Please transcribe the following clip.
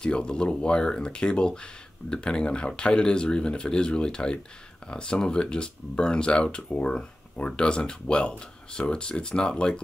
Steel. The little wire in the cable, depending on how tight it is, or even if it is really tight, some of it just burns out or doesn't weld. So it's not likely.